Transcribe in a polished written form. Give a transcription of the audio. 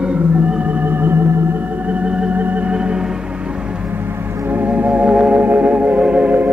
(no speech)